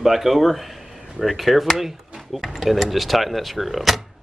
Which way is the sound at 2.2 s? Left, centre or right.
Centre.